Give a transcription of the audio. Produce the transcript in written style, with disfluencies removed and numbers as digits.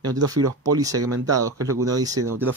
Neutrófilos polisegmentados, que es lo que uno dice, neutrófilos.